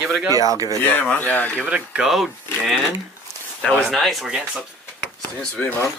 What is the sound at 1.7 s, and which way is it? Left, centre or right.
Speech, centre.